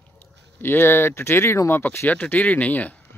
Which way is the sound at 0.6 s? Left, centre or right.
Left.